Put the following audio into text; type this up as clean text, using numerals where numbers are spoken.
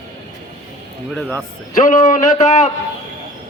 জননেতা।